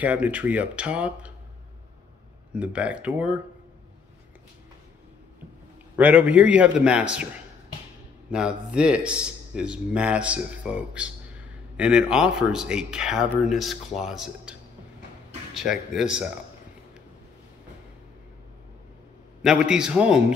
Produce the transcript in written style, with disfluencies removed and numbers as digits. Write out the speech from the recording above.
Cabinetry up top and the back door. Right over here, you have the master. Now this is massive, folks, and it offers a cavernous closet. Check this out. Now with these homes,